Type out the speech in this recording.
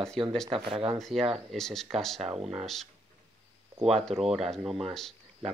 Duración de esta fragancia es escasa, unas 4 horas no más. La